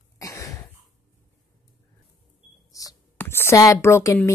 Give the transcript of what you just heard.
Sad broken me.